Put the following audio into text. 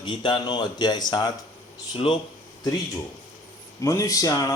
ગીતાનો અધ્યાય 7, શ્લોક ત્રીજો. મનુષ્યાણામ.